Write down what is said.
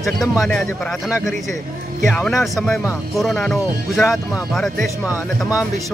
જગદંબાને આજે પ્રાર્થના કરી છે કે આવનાર સમયમાં કોરોનાનો ગુજરાતમાં, ભારત દેશમાં અને તમામ વિશ્વ.